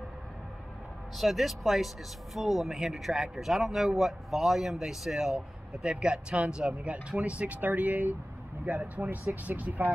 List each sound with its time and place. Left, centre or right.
1.1 s speech: centre; by 9.8 s right